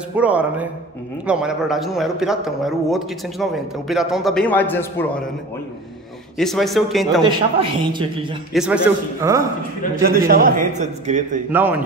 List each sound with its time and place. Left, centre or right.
0.1 s a man's voice: centre
6.3 s a man's voice: centre
7.2 s a man's voice: centre
8.5 s a man's voice: centre
10.0 s a man's voice: right
11.5 s a man's voice: centre